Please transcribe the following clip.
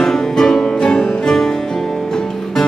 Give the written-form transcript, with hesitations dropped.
(no speech)